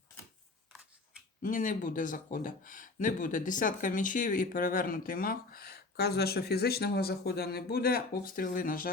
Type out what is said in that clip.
Ні, не буде заходу. Не буде. Десятка мечів і перевернутий маг вказує, що фізичного заходу не буде, обстріли, на жаль.